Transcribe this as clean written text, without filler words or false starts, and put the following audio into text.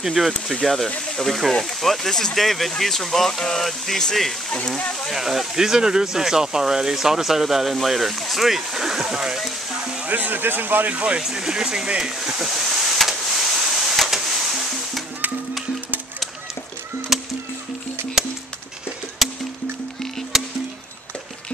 Can do it together. It'll be cool. What? This is David. He's from DC. Mm-hmm. Yeah. He's introduced himself already, so I'll just edit that in later. Sweet. All right. This is a disembodied voice introducing me.